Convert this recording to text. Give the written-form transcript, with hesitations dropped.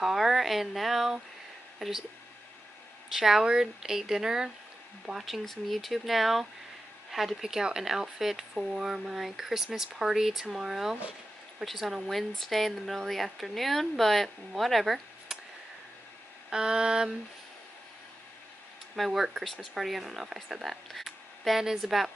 Car, and now I just showered, ate dinner, watching some YouTube now. Had to pick out an outfit for my Christmas party tomorrow, which is on a Wednesday in the middle of the afternoon, but whatever. My work Christmas party, I don't know if I said that. Ben is about